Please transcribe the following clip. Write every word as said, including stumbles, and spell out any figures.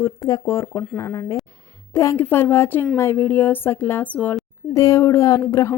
పూర్తిగా కోరుకుంటున్నానండి. Thank you for watching my videos Akhila's World. దేవుడు అనుగ్రహం.